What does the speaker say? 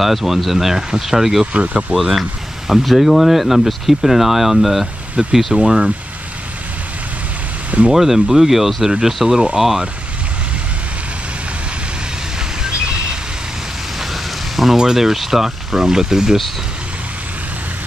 Size ones in there. Let's try to go for a couple of them. I'm jiggling it and I'm just keeping an eye on the piece of worm. And more than bluegills that are just a little odd. I don't know where they were stocked from, but they're just